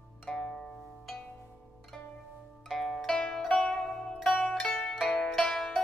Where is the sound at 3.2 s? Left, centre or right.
Centre.